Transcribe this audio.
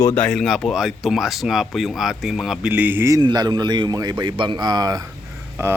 Dahil nga po ay tumaas nga po yung ating mga bilihin, lalo na lang yung mga iba-ibang